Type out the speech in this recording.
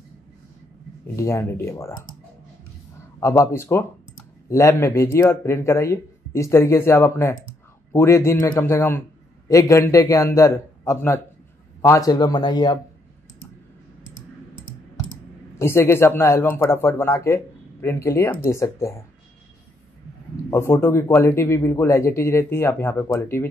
Design ready है हमारा। अब आप इसको लैब में भेजिए और प्रिंट कराइए। इस तरीके से आप अपने पूरे दिन में कम से कम 1 घंटे के अंदर अपना 5 एल्बम बनाइए। आप इस तरीके से अपना एल्बम फटाफट बना के प्रिंट के लिए आप दे सकते हैं। और फोटो की क्वालिटी भी बिल्कुल as it is रहती है। आप यहाँ पे क्वालिटी भी।